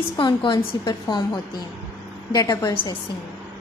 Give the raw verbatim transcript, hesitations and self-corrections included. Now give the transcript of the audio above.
कौन कौन सी परफॉर्म होती हैं डाटा प्रोसेसिंग में?